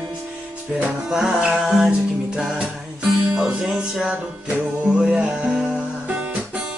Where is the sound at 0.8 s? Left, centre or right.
Centre.